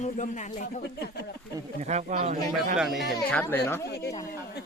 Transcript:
ลมนานแล้ว นะครับก็ แม่เฟื่องนี่เห็นชัดเลยเนาะ